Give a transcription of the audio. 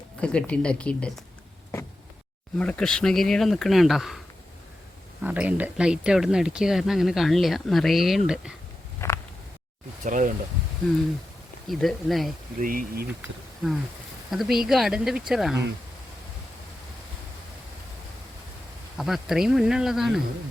ഒക്കെ കെട്ടിണ്ടാക്കിയിട്ടുണ്ട്. നമ്മുടെ കൃഷ്ണഗിരിയുടെ നിൽക്കണുണ്ടോ? നിറയുണ്ട്. ലൈറ്റ് അവിടെ നിന്ന് അടിക്കുക കാരണം അങ്ങനെ കാണില്ല. നിറയെ ഉണ്ട്. പിക്ചർ കണ്ടോ? ഇത് അല്ലേ? ഇത് ഈ പിക്ചർ. ആ, അതിപ്പോൾ ഈ ഗാർഡന്റെ പിക്ചറാണോ? അപ്പം അത്രയും മുന്നുള്ളതാണ്.